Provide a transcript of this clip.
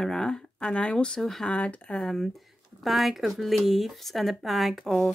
And I also had a bag of leaves and a bag of